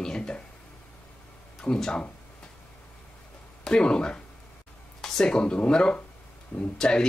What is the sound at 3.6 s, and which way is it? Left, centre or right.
Speech, centre.